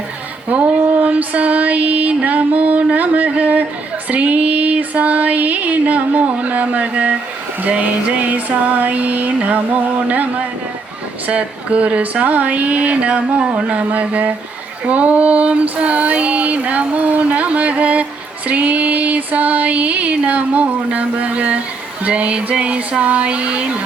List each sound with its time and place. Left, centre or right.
0.5 s female singing: right
4.1 s music: right
8.2 s music: right
11.3 s female singing: right
18.4 s a sound: right
22.0 s female singing: right